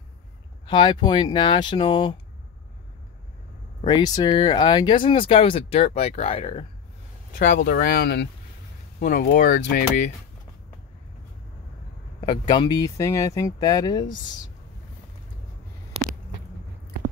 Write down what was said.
High Point National Racer. I'm guessing this guy was a dirt bike rider. Traveled around and won awards, maybe. A Gumby thing, I think that is.